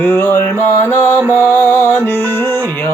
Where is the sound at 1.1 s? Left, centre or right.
Right.